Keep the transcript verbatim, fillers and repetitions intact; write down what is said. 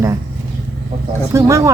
เพิ่งมาฮอด